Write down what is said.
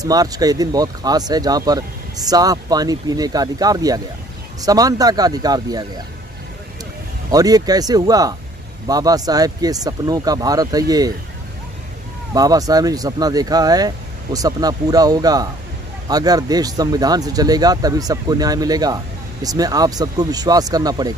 मार्च का ये दिन बहुत खास है, जहां पर साफ पानी पीने का अधिकार दिया गया, समानता का अधिकार दिया गया। और ये कैसे हुआ? बाबा साहेब के सपनों का भारत है ये। बाबा साहेब ने जो सपना देखा है वो सपना पूरा होगा। अगर देश संविधान से चलेगा तभी सबको न्याय मिलेगा। इसमें आप सबको विश्वास करना पड़ेगा।